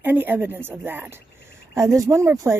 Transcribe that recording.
Any evidence of that. There's one more place.